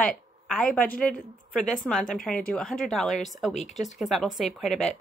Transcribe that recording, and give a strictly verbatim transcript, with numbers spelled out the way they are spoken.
But I budgeted for this month, I'm trying to do a hundred dollars a week just because that'll save quite a bit.